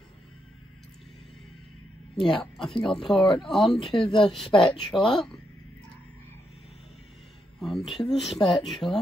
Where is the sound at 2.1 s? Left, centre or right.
Centre.